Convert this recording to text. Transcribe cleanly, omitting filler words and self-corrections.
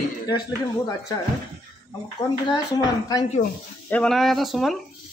Test लेकिन बहुत अच्छा है। हमको कौन खिलाया? सुमन, thank you. ये बनाया था सुमन।